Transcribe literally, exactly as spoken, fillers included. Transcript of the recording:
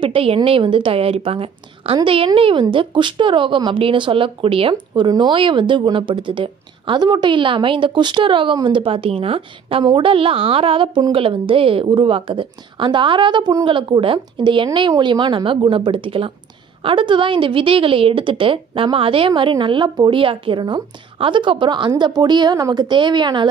குறிப்பிட்ட எண்ணெய் வந்து தயாரிப்பாங்க. அந்த எண்ணெய் வந்து குஷ்டரோகம் அப்படின்னு சொல்லக்கூடிய ஒரு நோயை வந்து குணப்படுத்துது. அது மட்டும் இல்லாமல் இந்த குஷ்டரோகம் வந்து பார்த்திங்கன்னா நம்ம உடலில் ஆறாத புண்களை வந்து உருவாக்குது. அந்த ஆறாத புண்களை கூட இந்த எண்ணெய் மூலியமாக நம்ம குணப்படுத்திக்கலாம். அடுத்ததான் இந்த விதைகளை எடுத்துட்டு நம்ம அதே மாதிரி நல்லா பொடியாக்கிடணும். அதுக்கப்புறம் அந்த பொடியை நமக்கு தேவையான அளவு.